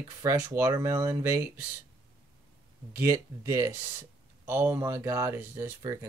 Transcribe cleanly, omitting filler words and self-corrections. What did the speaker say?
Fresh watermelon vapes, get this. Oh my god, is this freaking